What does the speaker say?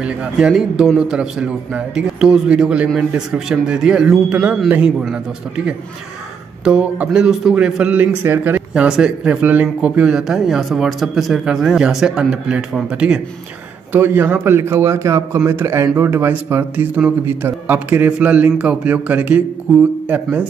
मिलेगा, यानी दोनों तरफ से लूटना है, ठीक है। तो उस वीडियो का लिंक मैंने डिस्क्रिप्शन में दे दिया, लूटना नहीं बोलना दोस्तों, ठीक है। तो अपने दोस्तों को referral link share करें, यहाँ से referral link copy हो जाता है, यहाँ से व्हाट्सएप पे शेयर कर सकते हैं, यहाँ से अन्य प्लेटफॉर्म पर, ठीक है। तो यहाँ पर लिखा हुआ है कि आपका मित्र एंड्रॉयड डिवाइस पर 30 दिनों के भीतर आपके रेफरल लिंक का उपयोग करके कू ऐप में।